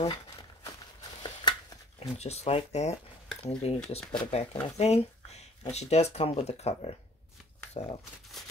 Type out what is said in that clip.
And just like that. And then you just put it back in the thing. And she does come with a cover. So.